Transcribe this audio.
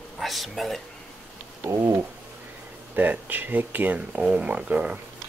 I smell it. Ooh, that chicken. Oh my god.